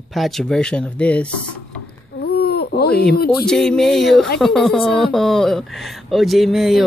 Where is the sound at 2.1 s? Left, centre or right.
Left.